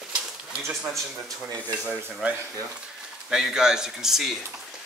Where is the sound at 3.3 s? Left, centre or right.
Centre.